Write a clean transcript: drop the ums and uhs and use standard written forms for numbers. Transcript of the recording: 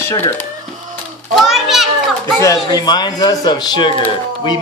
Sugar. It says, reminds us of sugar. We